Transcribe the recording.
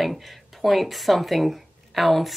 Point something ounce.